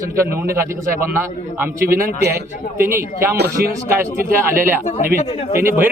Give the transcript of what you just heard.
किंवा निवडणूक अधिकारी साहेबांना आमची विनंती आहे, त्यांनी त्या मशीन्स काय असतील त्या आलेल्या नवीन त्यांनी बाहेर.